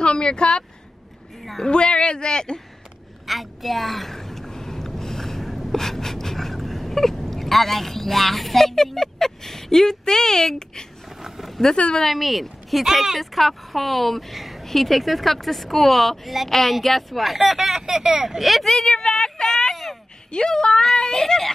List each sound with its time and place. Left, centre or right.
0.0 s speech: left
3.3 s a sound: centre
11.2 s a sound: centre
11.7 s speech: left
12.1 s speech: centre
18.4 s speech: centre
18.7 s speech: centre
20.2 s speech: left